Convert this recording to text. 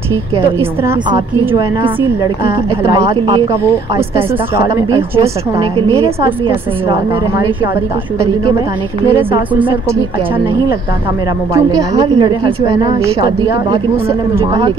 ठीक कह तो इस तरह आपकी जो है ना किसी लड़की की भलाई के लिए आपका वो आहिस्ता आहिस्ता ख़त्म भी हो सकता है। के लिए मेरे साथ भी ऐसा ही हुआ में रहने के तरीके बताने के लिए मेरे सास ससुर को भी अच्छा नहीं लगता था मेरा मोबाइल, क्योंकि हर लड़की जो है ना शादी के बाद वो उन्होंने मुझे कहा।